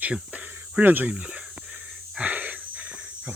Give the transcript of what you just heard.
지금 훈련 중입니다.